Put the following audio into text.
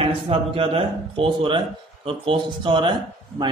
Minus के साथ में क्या हो रहा है, कॉस हो रहा है, और कॉस किसका हो रहा है?